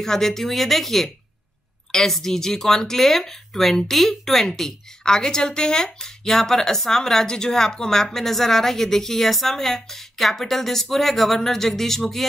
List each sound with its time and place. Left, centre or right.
0.0 s speech: centre